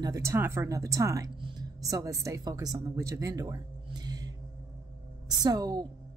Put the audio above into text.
Another time for another time. So let's stay focused on the Witch of Endor. So